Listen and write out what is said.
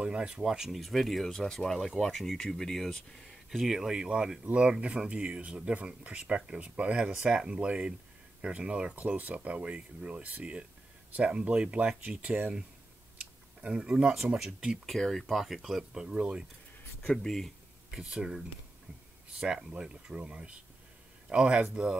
Really nice watching these videos. That's why I like watching YouTube videos, because you get like a lot of different views, different perspectives. But it has a satin blade. Here's another close-up, that way you can really see it. Satin blade, black G10, and not so much a deep carry pocket clip, but really could be considered satin blade. Looks real nice. Oh, it has the